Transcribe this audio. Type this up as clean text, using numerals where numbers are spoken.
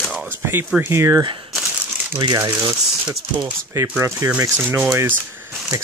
All this paper here. What we got here? Let's pull some paper up here, make some noise, make